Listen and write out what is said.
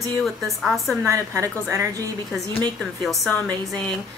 You with this awesome Nine of Pentacles energy because you make them feel so amazing.